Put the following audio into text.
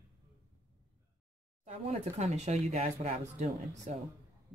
I wanted to come and show you guys what I was doing. So.